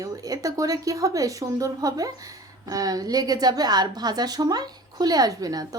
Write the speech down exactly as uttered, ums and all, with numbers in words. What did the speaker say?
এতে করে কি হবে, সুন্দরভাবে লেগে যাবে আর ভাজার সময় খুলে আসবে না। তো।